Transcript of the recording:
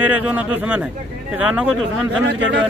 मेरे दोनों दुश्मन है, किसानों को दुश्मन समझ के जो है।